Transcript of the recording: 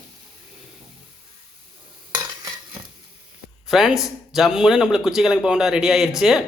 Friends, ஜம்முன்னு நம்மளுக்கு குச்சிக்கிழங்கு bonda ready ஆயிருச்சு.